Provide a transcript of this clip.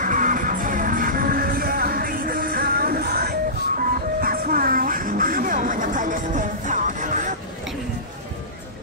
That's why I don't wanna play this ping pong.